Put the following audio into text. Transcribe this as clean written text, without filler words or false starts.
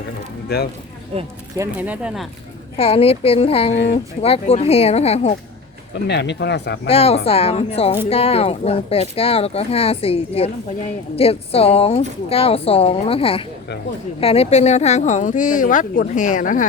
เดี๋ยว เออเขียนให้แน่เด้อน่ะ ค่ะอันนี้เป็นทางวัดกุดแห่นะคะ6 ต้นแม่มีโทรศัพท์มา 9 3 2 9 1 8 9แล้วก็5 4 7 น้ำพ่อใหญ่อัน 7 2 9 2นะคะ ครับ ค่ะนี่เป็นแนวทางของที่วัดกุดแห่นะคะ